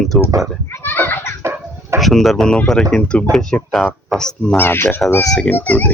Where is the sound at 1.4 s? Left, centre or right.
Right.